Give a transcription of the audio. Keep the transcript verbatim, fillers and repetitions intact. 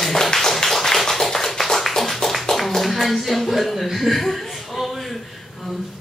哦，我的汗是用喷的，超热。好。